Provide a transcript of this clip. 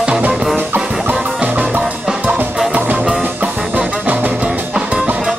(no speech)